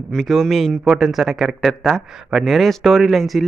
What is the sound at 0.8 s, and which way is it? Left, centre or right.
Speech, centre.